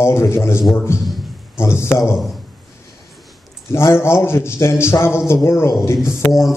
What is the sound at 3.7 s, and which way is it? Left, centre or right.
A man's voice, left.